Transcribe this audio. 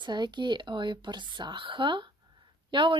Zeige ich euch ein paar Sachen, ja, die